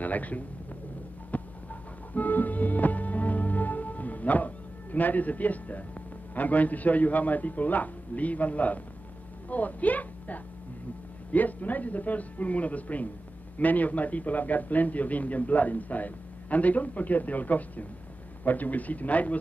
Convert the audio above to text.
Election? No, tonight is a fiesta. I'm going to show you how my people laugh, live and love. Oh, a fiesta? Yes, tonight is the first full moon of the spring. Many of my people have got plenty of Indian blood inside, and they don't forget the old costume. What you will see tonight was